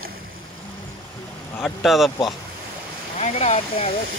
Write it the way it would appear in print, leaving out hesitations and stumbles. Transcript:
ஆட்டாதப்பா. நான் கூட ஆட்டுறேன்.